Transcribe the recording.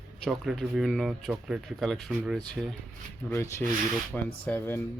চকলেটের বিভিন্ন চকলেটের কালেকশন রয়েছে 0.7।